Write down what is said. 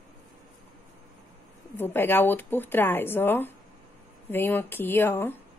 Vou pegar o outro por trás, ó. Venho aqui, ó.